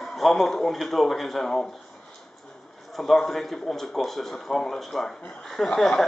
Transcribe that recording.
Rammelt ongeduldig in zijn hand. Vandaag drink je op onze kosten, dus dat rammelen is weg.